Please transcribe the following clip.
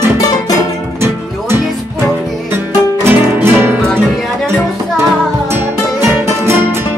Uno hoy es pobre, mañana no sabe.